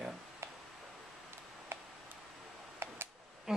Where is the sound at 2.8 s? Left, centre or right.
Right.